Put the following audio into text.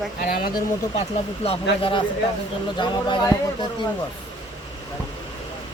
আর আমাদের মতো পাতলা পুতলা আপুরা যারা আছে, তাদের জন্য জামা পায়জামা করতে 3 গজ।